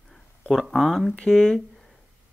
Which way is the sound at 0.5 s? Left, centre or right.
Centre.